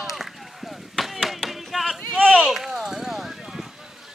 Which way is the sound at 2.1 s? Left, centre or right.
Centre.